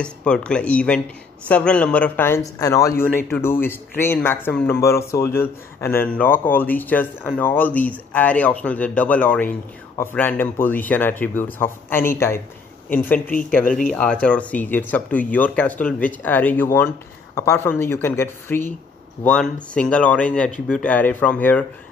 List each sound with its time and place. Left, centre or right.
0.0 s a man's voice: centre
13.3 s speech: left
14.2 s a man's voice: centre